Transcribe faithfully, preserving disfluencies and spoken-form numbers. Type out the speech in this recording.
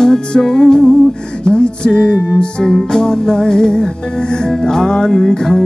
早已漸成慣例，但求。